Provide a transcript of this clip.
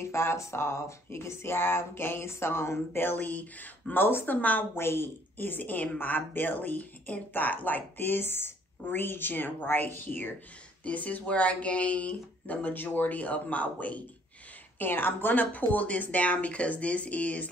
5 soft. You can see I've gained some belly. Most of my weight is in my belly and thigh, like this region right here. This is where I gain the majority of my weight. And I'm gonna pull this down because this is